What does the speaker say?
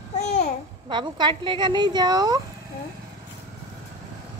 बाबू काट लेगा, नहीं जाओ।